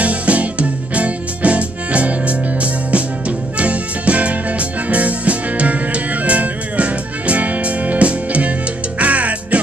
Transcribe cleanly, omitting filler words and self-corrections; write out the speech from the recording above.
Here we go. Here we go. I